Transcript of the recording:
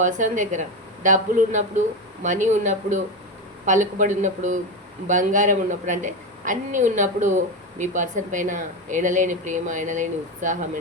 Person దగ్గర డబ్బులు ఉన్నప్పుడు, మనీ ఉన్నప్పుడు, పలుకుబడి ఉన్నప్పుడు, బంగారం ఉన్నప్పుడు, అంటే అన్నీ ఉన్నప్పుడు మీ పర్సన్ పైన ఎనలేని ప్రేమ, ఎనలేని ఉత్సాహం.